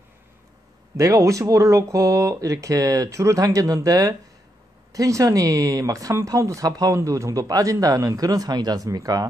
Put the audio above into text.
내가 55를 놓고 이렇게 줄을 당겼는데 텐션이 막 3파운드, 4파운드 정도 빠진다는 그런 상황이지 않습니까?